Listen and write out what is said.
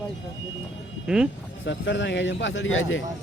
हम्म? 70 सांगायचे, 65 घ्यायचे.